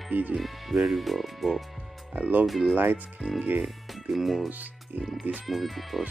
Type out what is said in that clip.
Pidgin very well, but I love the light skin girl the most in this movie because